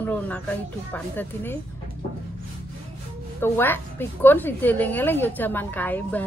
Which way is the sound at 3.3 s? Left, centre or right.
Centre.